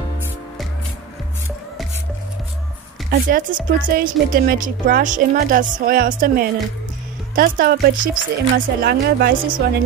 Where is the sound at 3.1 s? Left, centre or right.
Right.